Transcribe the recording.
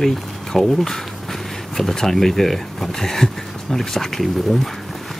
Cold for the time of year, but it's not exactly warm.